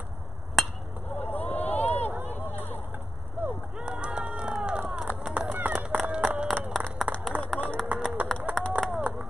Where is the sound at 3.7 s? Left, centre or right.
Centre.